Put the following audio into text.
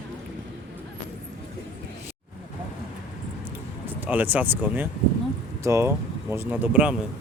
Ale cacko, nie? No. To można do bramy.